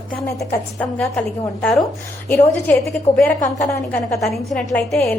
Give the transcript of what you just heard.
అయితే ఖచ్చితంగా కలిగి ఉంటారు. ఈ రోజు చేతికి కుబేర కంకణాన్ని కనుక ధరించినట్లయితే.